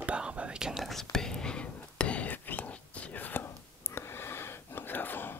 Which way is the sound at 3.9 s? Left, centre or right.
Left.